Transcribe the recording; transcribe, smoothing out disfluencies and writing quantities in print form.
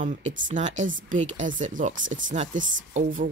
It's not as big as it looks. It's not this